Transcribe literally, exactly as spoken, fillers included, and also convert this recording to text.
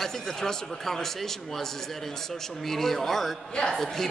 I think the thrust of her conversation was is that in social media art, that people